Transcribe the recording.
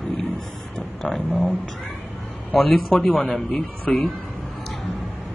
Increase the timeout. Only 41 MB free.